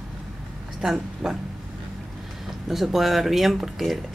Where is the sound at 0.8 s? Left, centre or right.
Centre.